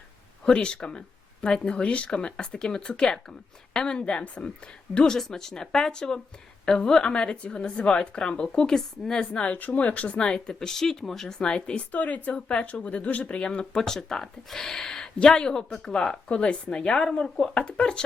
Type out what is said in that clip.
Горішками. Навіть не горішками, а з такими цукерками. M&M's. Дуже смачне печиво. В Америці його називають Crumbl Cookies. Не знаю чому, якщо знаєте, пишіть, може, знаєте історію цього печива, буде дуже приємно почитати. Я його пекла колись на ярмарку, а тепер